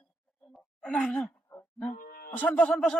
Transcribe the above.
না না না, বসান বসান বসান।